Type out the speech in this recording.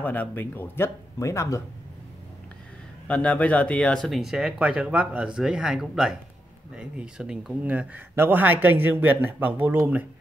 Gọi là bình ổn nhất mấy năm rồi. Còn bây giờ thì Xuân Đình sẽ quay cho các bác ở dưới hai cục đẩy. Đấy thì Xuân Đình cũng nó có hai kênh riêng biệt này bằng volume này.